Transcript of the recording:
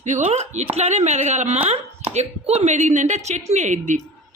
ఇదిగో ఇట్లానే మెదగాలమ్మా. ఎక్కువ మెదిగిందంటే చట్నీ అయిద్ది.